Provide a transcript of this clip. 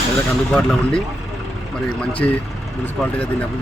ప్రజలకు అందుబాటులో ఉండి మరి మంచి మున్సిపాలిటీగా దీన్ని అభివృద్ధి.